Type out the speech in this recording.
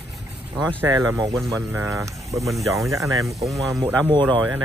Đó, xe là một bên mình dọn chắc anh em cũng đã mua rồi anh.